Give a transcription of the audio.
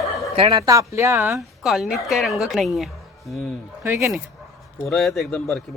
कारण आता आपल्या कॉलनीत काही रंग नाहीये. होय की नाही? पोरं आहेत एकदम बारकी.